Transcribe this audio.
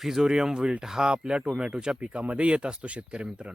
फिजोरियम wilt हा आपल्या टोमॅटोच्या पिकामध्ये येत असतो शेतकरी मित्रांनो.